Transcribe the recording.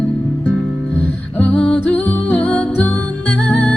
어두웠던.